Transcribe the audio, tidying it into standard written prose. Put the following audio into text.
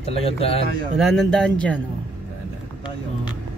Talaga daan. Wala nang daan dyan, oh. Tayo. Oh.